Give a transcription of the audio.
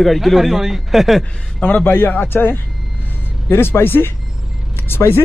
കഴിക്കൽ തുടങ്ങി. നമ്മുടെ ഭയ്യ അച്ഛാ, very spicy spicy.